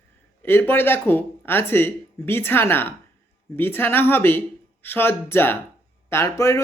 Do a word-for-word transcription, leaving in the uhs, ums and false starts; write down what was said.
এরপরে দেখো আছে বিছানা, বিছানা হবে শয্যা। তারপরে।